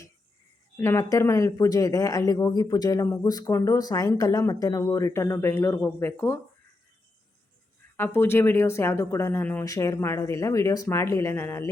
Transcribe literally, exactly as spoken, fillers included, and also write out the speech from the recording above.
ನಮ್ಮ ಅತ್ತೆಯವ್ರ ಮನೇಲಿ ಪೂಜೆ ಇದೆ, ಅಲ್ಲಿಗೆ ಹೋಗಿ ಪೂಜೆ ಎಲ್ಲ ಮುಗಿಸ್ಕೊಂಡು ಸಾಯಂಕಾಲ ಮತ್ತೆ ನಾವು ರಿಟರ್ನು ಬೆಂಗಳೂರಿಗೆ ಹೋಗಬೇಕು. ಆ ಪೂಜೆ ವಿಡಿಯೋಸ್ ಯಾವುದು ಕೂಡ ನಾನು ಶೇರ್ ಮಾಡೋದಿಲ್ಲ, ವಿಡಿಯೋಸ್ ಮಾಡಲಿಲ್ಲ ನಾನು ಅಲ್ಲಿ.